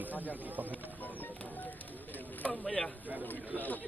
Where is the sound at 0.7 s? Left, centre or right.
Left.